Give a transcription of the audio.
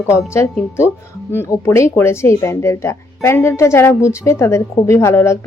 কবজার কিন্তু ওপরেই করেছে এই প্যান্ডেলটা। প্যান্ডেলটা যারা বুঝবে তাদের খুবই ভালো লাগবে।